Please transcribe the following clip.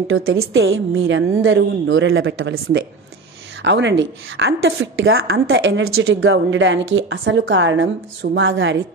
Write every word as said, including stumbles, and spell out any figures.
తెలిస్తే మీరందరూ నోరెళ్లబెట్టవలసిందే. అవునండి, అంత ఫిట్గా అంత ఎనర్జెటిక్గా ఉండడానికి అసలు కారణం సుమా గారి.